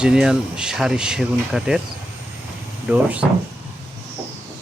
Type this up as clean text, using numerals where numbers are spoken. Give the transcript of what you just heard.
Original সারি সেগুন কাঠের ডোরস।